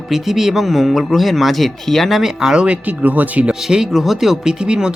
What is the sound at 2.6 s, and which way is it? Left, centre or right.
Speech, right.